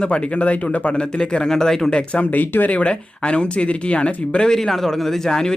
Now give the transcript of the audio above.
പഠിക്കേണ്ടതായിട്ടുണ്ട്, പഠനത്തിലേക്ക് ഇറങ്ങേണ്ടതായിട്ടുണ്ട്. Exam date വരെ ഇവിടെ അനൗൺസ് ചെയ്തിരിക്കുകയാണ്. ഫെബ്രുവരിയിലാണ് തുടങ്ങുന്നത്. ജാനുവരി.